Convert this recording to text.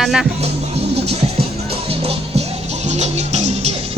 Na.